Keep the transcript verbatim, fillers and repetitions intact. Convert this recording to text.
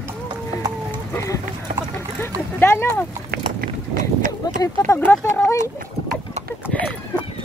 Dano! Ba't yung photographer, oy?